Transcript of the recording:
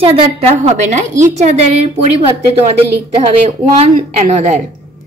আদারটা হবে না, ইচ আদারের পরিবর্তে তোমাদের লিখতে হবে ওয়ান অ্যানাদার।